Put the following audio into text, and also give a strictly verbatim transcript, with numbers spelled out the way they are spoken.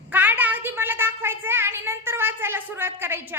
Card आधी मला दाखवायचंय आणि नंतर वाचायला सुरुवात करायची.